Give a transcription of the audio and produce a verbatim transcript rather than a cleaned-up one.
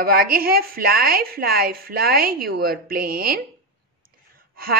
अब आगे है fly fly fly your plane.